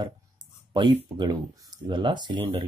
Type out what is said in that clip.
ಪೈಪ್ಗಳು, ಇವೆಲ್ಲ ಸಿಲಿಂಡರ್.